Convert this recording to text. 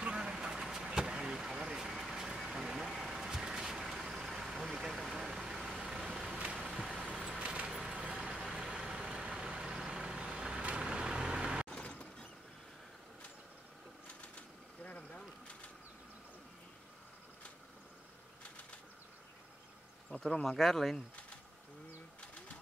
වතුර මග ඇරලා ඉන්නේ.